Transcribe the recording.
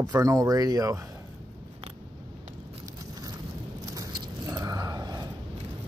For an old radio.